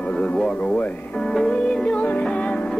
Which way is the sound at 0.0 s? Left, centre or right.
Centre.